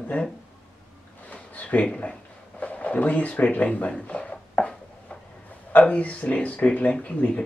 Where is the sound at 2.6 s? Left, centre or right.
Left.